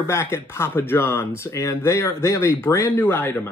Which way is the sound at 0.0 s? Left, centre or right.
Left.